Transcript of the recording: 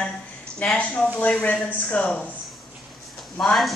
National Blue Ribbon Schools.